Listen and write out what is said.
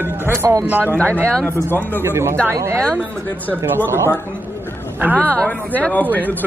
Oh Mann, dein Ernst? Besonderen Dein Ernst? Rezeptur gebacken. Und wir freuen uns darauf, sehr cool. diese zu